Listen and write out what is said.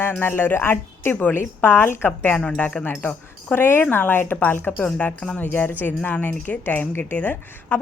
നല്ലൊരു അടിപൊളി പാൽക്കപ്പയാണ് ഉണ്ടാക്കുന്നത് കേട്ടോ. കുറേ നാളായിട്ട് പാൽക്കപ്പ ഉണ്ടാക്കണമെന്ന് വിചാരിച്ച് ഇന്നാണ് എനിക്ക് ടൈം കിട്ടിയത്. അപ്പോൾ